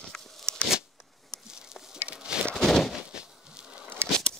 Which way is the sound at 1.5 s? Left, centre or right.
Centre.